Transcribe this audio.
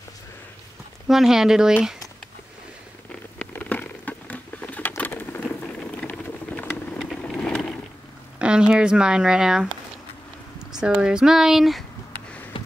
One-handedly. And here's mine right now. So there's mine.